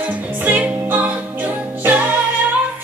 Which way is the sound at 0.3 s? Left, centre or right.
Right.